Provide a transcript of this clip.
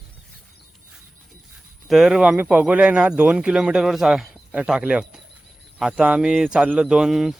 तर आम्ही पगोले आहे ना 2 किलोमीटरवर टाकले आहोत. आता आम्ही चाललो 2.